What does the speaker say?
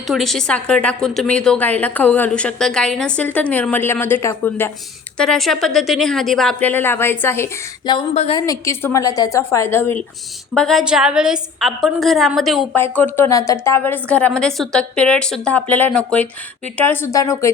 थोडीशी साखर टाकून तुम्ही तो गाईला खाऊ घालू शकता. गाई नसेल तर निर्मल्यामध्ये टाकून द्या. तर अशा पद्धतीने हा दिवा आपल्याला लावायचा आहे. लावून बघा, नक्कीच तुम्हाला त्याचा फायदा होईल. बघा, ज्यावेळेस आपण घरामध्ये उपाय करतो ना, तर त्यावेळेस घरामध्ये सुतक पिरियडसुद्धा आपल्याला नको आहेत, विटाळसुद्धा नको आहेत.